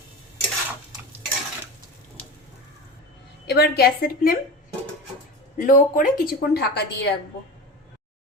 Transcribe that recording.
এবার গ্যাসের flame low করে কিছুক্ষণ ঢাকা দিয়ে রাখবো।